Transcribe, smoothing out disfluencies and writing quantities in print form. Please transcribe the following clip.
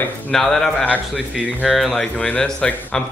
Now that I'm actually feeding her and like doing this, like I'm